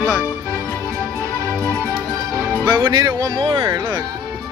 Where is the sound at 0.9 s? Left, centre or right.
Right.